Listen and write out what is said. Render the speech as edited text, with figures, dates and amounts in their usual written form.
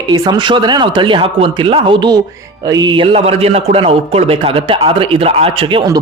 ಈ ಸಂಶೋಧನೆ ನಾವು ತಳ್ಳಿ ಹಾಕುವಂತಿಲ್ಲ. ಹೌದು, ಈ ಎಲ್ಲ ವರದಿಯನ್ನ ಕೂಡ ನಾವು ಒಪ್ಕೊಳ್ಬೇಕಾಗತ್ತೆ. ಆದ್ರೆ ಇದರ ಆಚೆಗೆ ಒಂದು